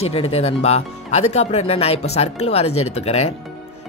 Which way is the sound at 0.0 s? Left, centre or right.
Left.